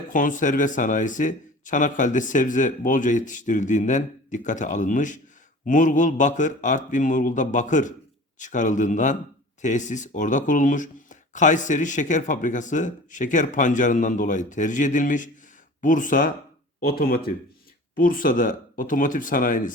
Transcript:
Konserve sanayisi Çanakkale'de sebze bolca yetiştirildiğinden dikkate alınmış. Murgul bakır, Artvin Murgul'da bakır çıkarıldığından tesis orada kurulmuş. Kayseri şeker fabrikası şeker pancarından dolayı tercih edilmiş. Bursa otomotiv. Bursa'da otomotiv sanayisi.